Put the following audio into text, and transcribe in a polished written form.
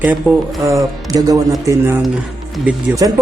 Kaya po gagawa natin ng video. Saan po?